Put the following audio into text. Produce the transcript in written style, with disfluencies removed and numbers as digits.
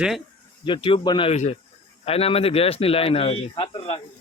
છે જે ટ્યુબ બનાવી છે, એનામાંથી ગેસની લાઈન આવે છે. ખાતર રાખી.